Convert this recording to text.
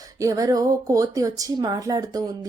ఎవరో కోతి వచ్చి మాట్లాడుతూ ఉంది.